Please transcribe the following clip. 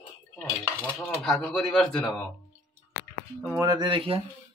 ମଟର କଣ ଭାଗ କରିପାରୁଛୁ ନା କଣ? ମୋର ଟିକେ ଦେଖିବା।